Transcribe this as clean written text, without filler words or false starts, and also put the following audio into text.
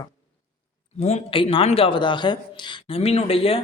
நான்காவதாக நம்மினுடைய.